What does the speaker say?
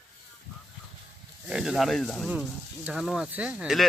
এই যে ধান, এই যে ধান। ধানও আছে, হ্যাঁ। এলে।